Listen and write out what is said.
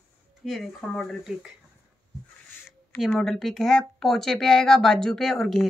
ये देखो model pick, ये मॉडल पिक है, पोचे पे आएगा, बाजू पे और घेर।